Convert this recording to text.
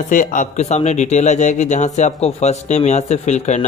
से आपके सामने डिटेल आ जाएगी, जहां से आपको फर्स्ट नेम यहां से फिल करना।